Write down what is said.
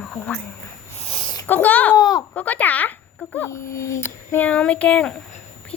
โกโก้โกโก้จ๋าโกโก้ ไม่เอาไม่แกล้งพี่